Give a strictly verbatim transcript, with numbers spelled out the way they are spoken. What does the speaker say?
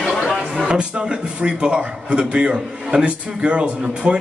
I'm standing at the free bar with a beer, and there's two girls, and they're pointing.